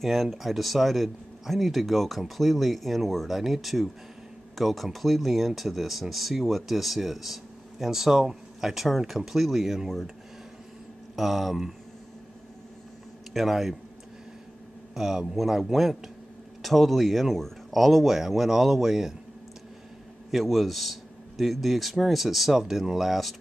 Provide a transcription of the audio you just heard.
And I decided I need to go completely inward. I need to go completely into this and see what this is. And so I turned completely inward. And when I went totally inward, all the way, I went all the way in. It was, the experience itself didn't last.